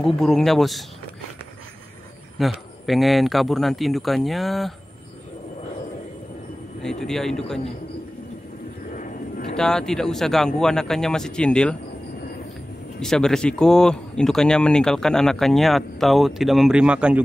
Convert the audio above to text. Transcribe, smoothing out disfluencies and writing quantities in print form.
Burungnya bos. Nah, pengen kabur nanti indukannya. Nah, itu dia indukannya. Kita tidak usah ganggu, anakannya masih cindil. Bisa beresiko indukannya meninggalkan anakannya atau tidak memberi makan juga.